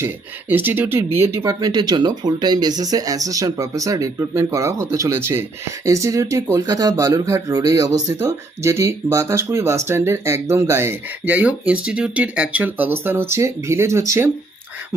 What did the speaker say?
ইনস্টিটিউটটির B Ed ডিপার্টমেন্টের জন্য full time বেসিসে assistant professor recruitment করা হতে চলেছে। ইনস্টিটিউটটি কলকাতা বালুরঘাট রোডেই অবস্থিত, যেটি বাতাসকুড়ি বাস স্ট্যান্ডের একদম গায়ে। যাই হোক, ইনস্টিটিউটটির অ্যাকচুয়াল অবস্থান হচ্ছে, ভিলেজ হচ্ছে।